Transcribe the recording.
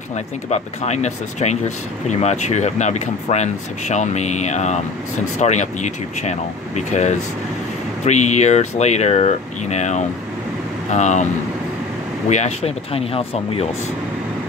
When I think about the kindness that strangers, pretty much, who have now become friends, have shown me since starting up the YouTube channel, because 3 years later, you know, we actually have a tiny house on wheels.